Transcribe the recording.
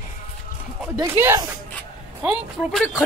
देखिए, हम प्रॉपर्टी।